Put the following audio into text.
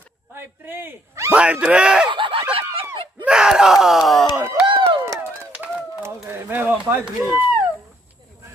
5-3. 5-3! Meron! Okay, meron. 5-3.